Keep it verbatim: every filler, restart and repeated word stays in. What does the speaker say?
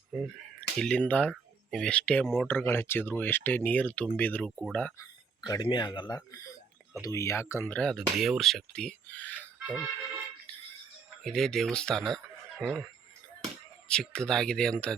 ಇಲ್ಲಿಂದ ನೀವು ಎಷ್ಟೇ ಮೋಟ್ರುಗಳು ಹಚ್ಚಿದ್ರು, ಎಷ್ಟೇ ನೀರು ತುಂಬಿದರೂ ಕೂಡ ಕಡಿಮೆ ಆಗಲ್ಲ. ಅದು ಯಾಕಂದರೆ ಅದು ದೇವ್ರ ಶಕ್ತಿ. ಇದೇ ದೇವಸ್ಥಾನ. ಚಿಕ್ಕದಾಗಿದೆ ಅಂತ.